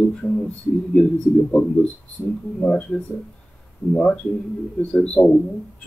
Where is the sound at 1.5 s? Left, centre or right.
Centre.